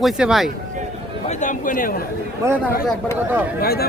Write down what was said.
কইছে ভাই? ভাই, দাম কই নেই। বলে না একবার কত? ভাই, দাম।